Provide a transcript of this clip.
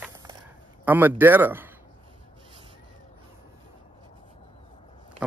I'm a debtor.